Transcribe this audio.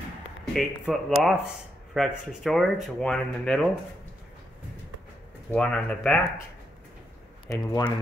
8-foot lofts for extra storage, one in the middle, one on the back, and one in